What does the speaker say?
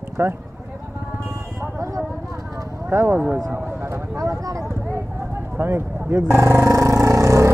काय काय वाजवायचं? थांब एक एक.